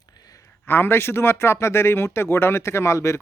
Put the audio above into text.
আমরাই শুধুমাত্র আপনাদের এই মুহূর্তে গোডাউনের থেকে মাল বের।